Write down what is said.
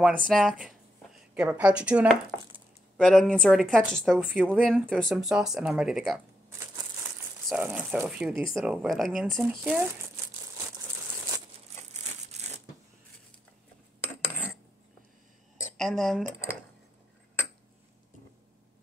Want a snack? Grab a pouch of tuna. Red onions already cut. Just throw a few in, throw some sauce, and I'm ready to go. So I'm going to throw a few of these little red onions in here. And then